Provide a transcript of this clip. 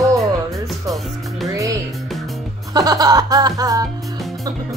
Oh, this feels great.